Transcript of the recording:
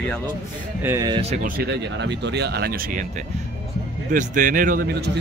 Se consigue llegar a Vitoria al año siguiente. Desde enero de